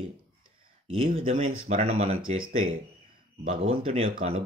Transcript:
ఈ విధమైన స్మరణ మనం చేస్తే భగవంతుని యొక్క